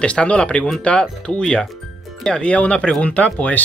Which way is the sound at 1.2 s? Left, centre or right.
Centre.